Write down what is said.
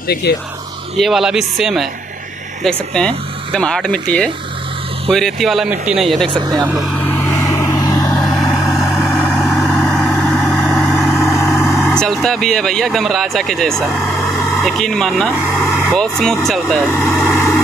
देखिए ये वाला भी सेम है, देख सकते हैं एकदम हार्ड मिट्टी है, कोई रेती वाला मिट्टी नहीं है, देख सकते हैं आप लोग। चलता भी है भैया एकदम राजा के जैसा, यकीन मानना बहुत स्मूथ चलता है।